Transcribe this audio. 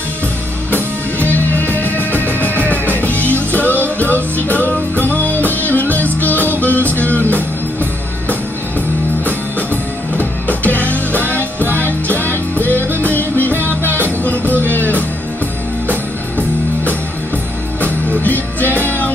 Yeah, heel toe, do-si-do, come on, baby, let's go blue scooting. Cadillac, blackjack, baby, meet me out back, we're gonna boogie. Get down.